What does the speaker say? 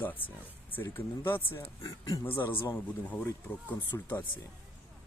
Це рекомендація. Ми зараз з вами будемо говорити про консультації.